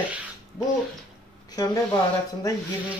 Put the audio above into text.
Bu kömbe baharatında 20.